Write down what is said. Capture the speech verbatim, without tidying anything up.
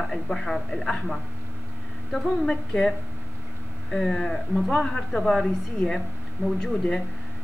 البحر الأحمر. تضم مكة مظاهر تضاريسية موجودة.